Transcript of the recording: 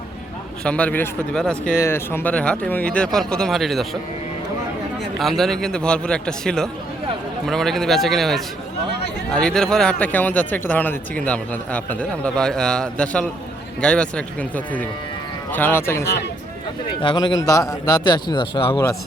সোমবার বৃহস্পতিবার, আজকে সোমবারের হাট এবং ঈদের পর প্রথম হাট এটি দর্শক। আমদানি কিন্তু ভরপুর একটা ছিল, মোটামুটি কিন্তু বেচা কিনা হয়েছে। আর ঈদের পরে হাটটা কেমন যাচ্ছে একটু ধারণা দিচ্ছি কিন্তু আপনাদের। আমরা দেশাল গাই বাচ্চার একটু কিন্তু তথ্য দিব। ষাঁড় বাচ্চা কিন্তু এখনও কিন্তু দাঁতে আসেনি দর্শক, আগর আছে।